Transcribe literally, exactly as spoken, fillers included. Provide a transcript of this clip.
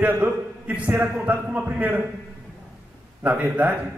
Vereador e será contado como a primeira. Na verdade,